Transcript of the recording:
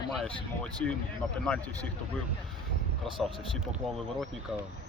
Немає, всі молодці, на пенальті всі, хто бив, красавці, всі поклали воротника.